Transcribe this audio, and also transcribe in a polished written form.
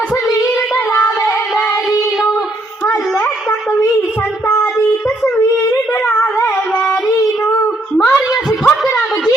تصویر ڈراوے ویری نوں۔ ہالے تک وی سنتاں دی تصویر ڈراوے ویری نوں۔ ماریاں سی ٹھوکراں۔